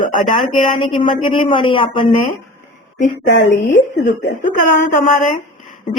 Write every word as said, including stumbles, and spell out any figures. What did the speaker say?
અઢાર કેળાની કિંમત કેટલી મળી આપણને? પિસ્તાલીસ રૂપિયા. શું કરવાનું તમારે?